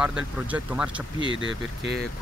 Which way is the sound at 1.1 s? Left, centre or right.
Centre.